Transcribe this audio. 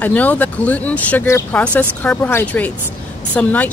I know that gluten, sugar, processed carbohydrates, some night.